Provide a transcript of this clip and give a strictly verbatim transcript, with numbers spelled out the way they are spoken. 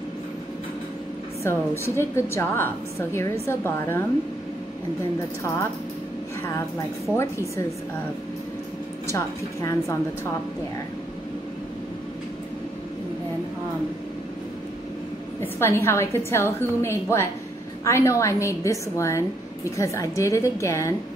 So she did a good job. So here is the bottom, and then the top have like four pieces of chopped pecans on the top there. And then um, it's funny how I could tell who made what. I know I made this one because I did it again.